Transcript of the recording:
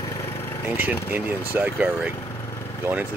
Ancient Indian sidecar rig going into